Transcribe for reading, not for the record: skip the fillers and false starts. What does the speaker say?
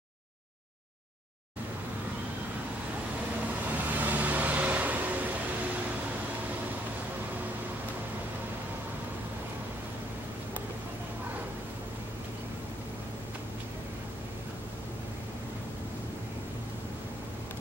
(no speech)